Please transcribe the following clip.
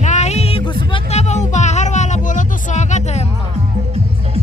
नहीं घुसबत वो बाहर वाला बोलो तो स्वागत है अम्मा।